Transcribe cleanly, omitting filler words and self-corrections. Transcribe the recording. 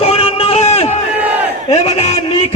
कोण आणणार? हे बघा, मी.